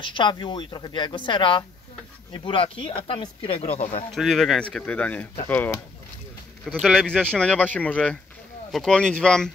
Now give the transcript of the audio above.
Szczawiu i trochę białego sera i buraki, a tam jest pire grochowe. Czyli wegańskie to danie, typowo. To telewizja śniadaniowa się może pokłonić wam.